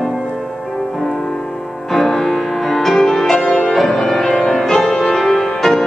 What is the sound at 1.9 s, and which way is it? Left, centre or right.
Music, centre.